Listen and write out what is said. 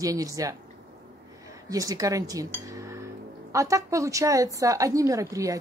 Нельзя, если карантин. А так получается, одни мероприятия.